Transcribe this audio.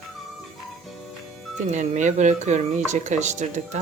Dinlenmeye bırakıyorum iyice karıştırdıktan.